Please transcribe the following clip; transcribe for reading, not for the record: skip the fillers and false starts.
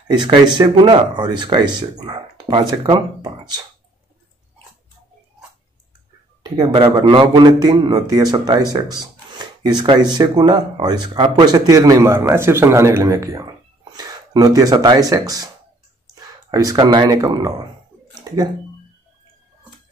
इसका इससे गुना और इसका इससे गुना, तो 5 एकम 5, ठीक है, बराबर 9 गुने 3, 9 3 27 एक्स, इसका इससे गुना और इसका, आपको ऐसे तीर नहीं मारना है, सिर्फ समझाने के लिए मैं किया हूँ। 9 3 27 एक्स, अब इसका 9 एकम 9, ठीक है।